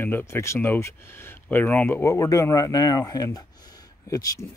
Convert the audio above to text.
End up fixing those later on. But what we're doing right now, and it's